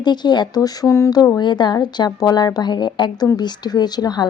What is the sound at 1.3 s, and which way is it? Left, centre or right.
A woman's voice, left.